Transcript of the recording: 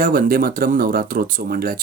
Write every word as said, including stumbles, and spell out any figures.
वंदे मातरम नवरात्रोत्सव मंडळाच्या.